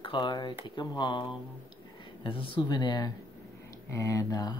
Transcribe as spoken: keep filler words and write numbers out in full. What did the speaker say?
Card, take them home as a souvenir, and uh,